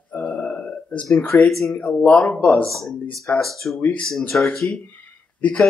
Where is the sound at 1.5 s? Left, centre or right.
Centre.